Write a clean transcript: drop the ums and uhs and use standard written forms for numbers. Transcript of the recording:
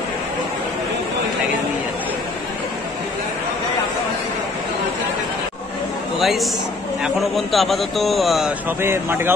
Luggage নিয়ে যাচ্ছে। তো গাইস এখনো পর্যন্ত আপাতত সবে মাডগাঁও।